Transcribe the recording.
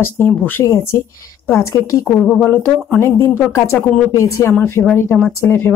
নিয়ে বসে গেছি। তো আজকে কি করব বলো তো, অনেক দিন পর কাঁচা কুমড়ো পেয়েছি, আমার ফেভারিট, আমার ছেলে ফেভারিট।